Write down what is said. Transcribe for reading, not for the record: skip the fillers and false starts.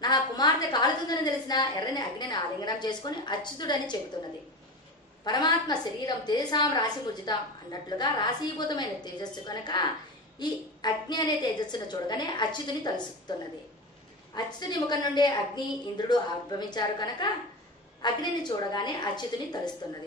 నా కుమార్తె కాలుతుందని తెలిసిన ఎర్రని అగ్నిని ఆలింగనం చేసుకుని అచ్యుతుడని చెబుతున్నది. పరమాత్మ శరీరం తేజసాం రాశి ముర్జిత అన్నట్లుగా రాశీభూతమైన తేజస్సు కనుక ఈ అగ్ని అనే తేజస్సును చూడగానే అచ్యుతుని తలుస్తున్నది. అచ్యుతుని ముఖం నుండే అగ్ని ఇంద్రుడు ఆవిర్భవించారు కనుక అగ్నిని చూడగానే అచ్యుతుని తలుస్తున్నది.